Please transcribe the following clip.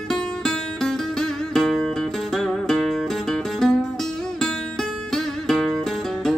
(no speech)